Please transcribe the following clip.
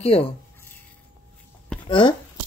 Aqui, ó. Hã?